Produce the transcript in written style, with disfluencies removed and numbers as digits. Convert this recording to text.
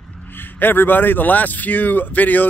Hey everybody, the last few videos